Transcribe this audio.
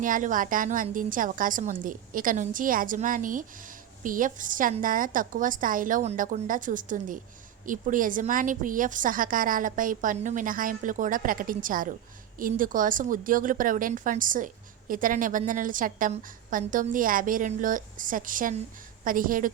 వాటాను అందించే అవకాశముంది. ఇక నుంచి యాజమాన్య పీఎఫ్ చందా తక్కువ స్థాయిలో ఉండకుండా చూస్తుంది. ఇప్పుడు యజమాని పీఎఫ్ సహకారాలపై పన్ను మినహాయింపులు కూడా ప్రకటించారు. ఇందుకోసం ఉద్యోగుల ప్రొవిడెంట్ ఫండ్స్ ఇతర నిబంధనల చట్టం 1952లో సెక్షన్ 17.